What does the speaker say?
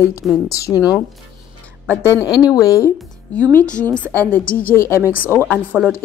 Statement, you know. But then anyway, Yumi Dreams and the DJ MXO unfollowed